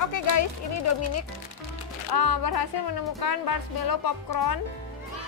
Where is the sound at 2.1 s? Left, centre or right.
Left.